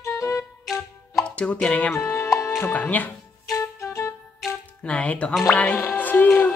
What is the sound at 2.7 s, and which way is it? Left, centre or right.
Speech, left.